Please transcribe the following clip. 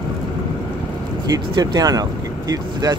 Keep the tip down now. Keep that.